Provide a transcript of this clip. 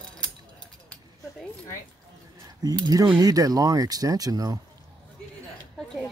Flipping. All right. You don't need that long extension, though. Okay.